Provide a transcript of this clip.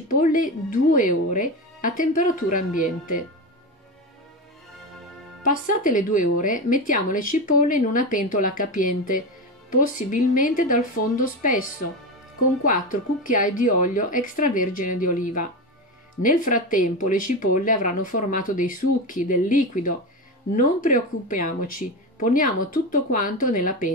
Cipolle 2 ore a temperatura ambiente. Passate le 2 ore, mettiamo le cipolle in una pentola capiente, possibilmente dal fondo spesso, con 4 cucchiai di olio extravergine di oliva. Nel frattempo le cipolle avranno formato dei succhi, del liquido. Non preoccupiamoci, poniamo tutto quanto nella pentola.